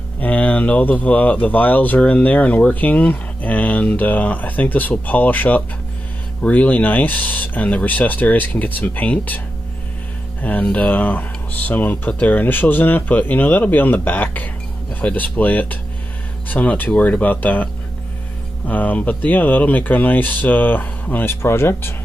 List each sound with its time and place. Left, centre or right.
0.2 s speech: centre
10.4 s speech: centre
18.7 s speech: left